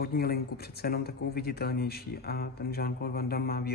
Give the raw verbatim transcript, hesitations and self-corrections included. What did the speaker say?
Spodní linku přece jenom takovou viditelnější a ten Jean-Claude Van Damme má.